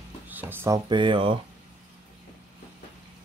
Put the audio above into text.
小烧杯哦。